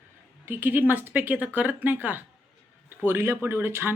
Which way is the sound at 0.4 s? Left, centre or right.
Right.